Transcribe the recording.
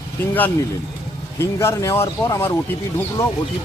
Finger নিলেন। Finger নেওয়ার পর আমার ওটিপি ঢুকলো। ওটিপি।